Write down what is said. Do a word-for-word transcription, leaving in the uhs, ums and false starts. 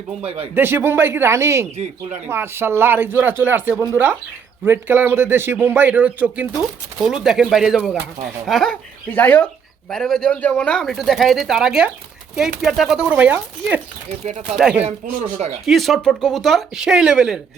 বোম্বাই ভাই। দেশি বোম্বাই কি রানিং? জি, ফুল রানিং। মার্শাল্লাহ, আরেক জোড়া চলে আসছে বন্ধুরা, রেড কালারের মধ্যে দেশি বোম্বাই। এটার চোখ কিন্তু হলুদ, দেখেন বাইরে যাবো গা। হ্যাঁ, হ্যাঁ। হ্যাঁ, তো যাই হোক, বাইরে বাইরে দেওয়ান যাবো না, আমি একটু দেখাই দিই। তার আগে এই পেয়ারটা কত করে ভাইয়া? ইয়ে, এই পেয়ারটা চাচ্ছি দেখেন। আমি পনেরোশো টাকা। কি ছটফট কবুতর, সেই লেভেলের।